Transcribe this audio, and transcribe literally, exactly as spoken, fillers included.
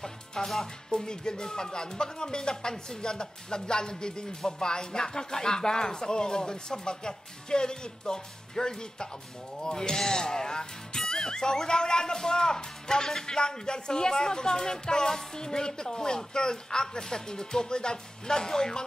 Para tumigil din pag ano. Baka nga may napansin niya na naglalandi din yung babae na Nakakaiba. Oo. Kakausap nila doon sa bar. Kaya Jerry ito, Girlita Amor. Yes. So, hula-hula na po! Comment lang dyan sa Yes, baba kung sino mag-comment kayo, sino ito. Beauty queen turned actress na tinutukoy na na di umano.